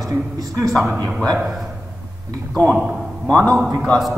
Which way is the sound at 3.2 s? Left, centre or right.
Left.